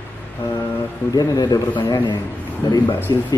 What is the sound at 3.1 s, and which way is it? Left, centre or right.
Speech, left.